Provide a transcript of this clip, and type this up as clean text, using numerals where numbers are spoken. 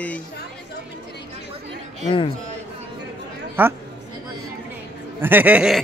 Huh?